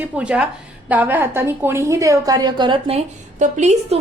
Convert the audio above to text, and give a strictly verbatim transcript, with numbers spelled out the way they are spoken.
पूजा डाव्या हाताने कोणीही देवकार्य करत नाही, तर प्लीज.